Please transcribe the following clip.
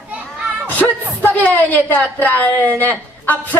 Przedstawienie teatralne, a